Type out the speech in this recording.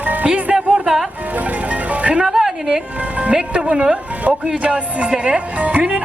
Biz de burada Kınalı Ali'nin mektubunu okuyacağız sizlere. Günün